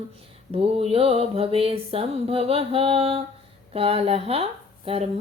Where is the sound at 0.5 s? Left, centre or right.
Right.